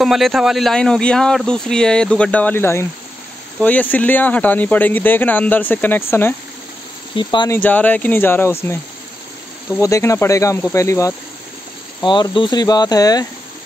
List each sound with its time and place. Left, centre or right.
0.0 s speech: centre
9.8 s speech: centre